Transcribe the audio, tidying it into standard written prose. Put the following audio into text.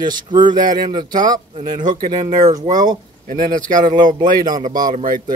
Just screw that in the top and then hook it in there as well. And then it's got a little blade on the bottom right there.